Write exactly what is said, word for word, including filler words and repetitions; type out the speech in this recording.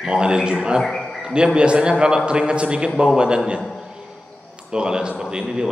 Mau hadir Jumat, dia biasanya kalau keringat sedikit bau badannya. Loh, kalau yang seperti ini dia.